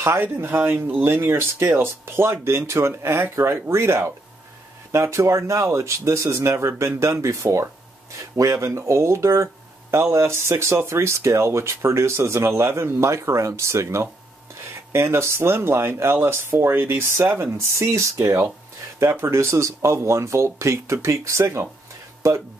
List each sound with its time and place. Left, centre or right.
0.0 s speech: right
17.4 s speech: right